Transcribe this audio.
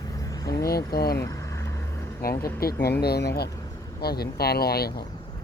วันนี้ก็ หนังสติ๊กเหมือนเดิมนะครับ ก็เห็นปลาลอยครับ